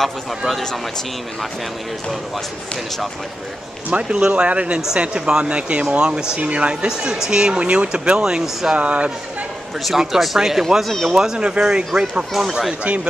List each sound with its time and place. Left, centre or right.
0.5 s speech: centre
3.9 s speech: right
8.7 s speech: right
9.8 s speech: centre
11.1 s speech: centre
12.3 s speech: centre